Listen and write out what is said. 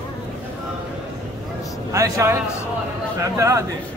هاي شايف عبد الهادي.